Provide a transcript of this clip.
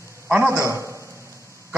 Another.